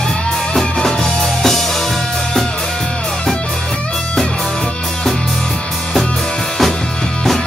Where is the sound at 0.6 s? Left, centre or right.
Centre.